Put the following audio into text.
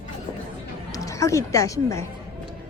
저기 있다, 신발.